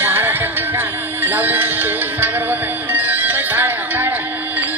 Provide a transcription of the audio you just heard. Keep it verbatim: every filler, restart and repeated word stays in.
महाराष्ट्राची शान लावणी नृत्य सादर होत आहे. टाळ्या, टाळ्या.